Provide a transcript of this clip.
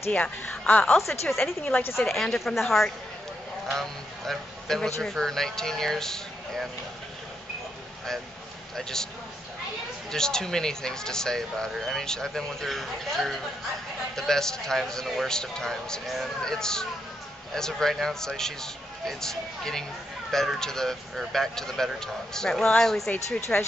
Idea. Also, too, is anything you'd like to say to Anda from the heart? I've been with her for 19 years, and I just, there's too many things to say about her. I mean, I've been with her through the best of times and the worst of times, and it's, as of right now, it's like it's getting better to the, or back to the better times. So right. Well, I always say true treasure.